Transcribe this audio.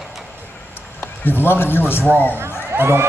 If loving you is wrong, I don't.